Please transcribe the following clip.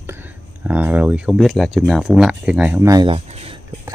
Rồi không biết là chừng nào phun lại. Thì ngày hôm nay là.